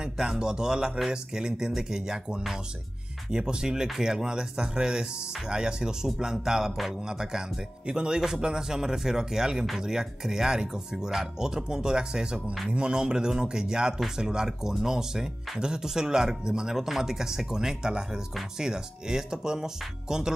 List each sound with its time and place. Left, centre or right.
0.0 s speech: centre